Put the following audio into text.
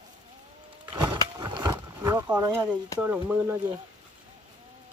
Nó còn nó thì cho lòng mưa nó gì.